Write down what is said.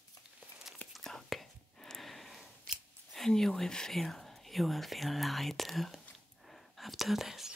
Okay. And you will feel lighter after this.